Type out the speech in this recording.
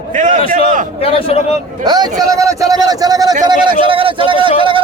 1300, 1300 double. এই চলে গেল, চলে গেল, চলে গেল, চলে গেল, চলে গেল, চলে গেল, চলে গেল।